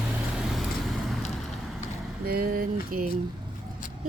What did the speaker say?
เดินเก่ง